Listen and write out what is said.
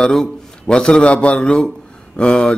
వస్త్ర వ్యాపారులు.